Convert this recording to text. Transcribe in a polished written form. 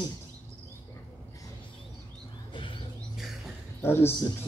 That is the truth.